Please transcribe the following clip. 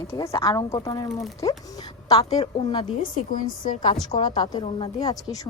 ঠিক আছে, আড়ং কটনের মধ্যে তাঁতের ওড়না দিয়ে, সিকোয়েন্সের কাজ করা তাঁতের ওড়না দিয়ে আজকে।